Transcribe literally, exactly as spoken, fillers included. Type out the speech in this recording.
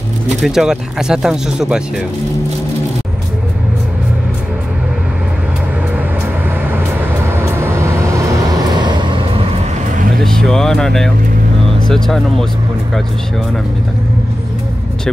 이 근처가 다 사탕수수 밭이에요. 아주 시원하네요. 어, 세차하는 모습 보니까 아주 시원합니다.